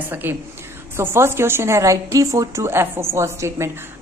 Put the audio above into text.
सके। So first question है, write T for true, F for false statement.